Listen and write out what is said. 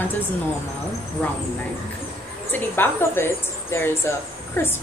Is normal round neck. To the back of it, there is a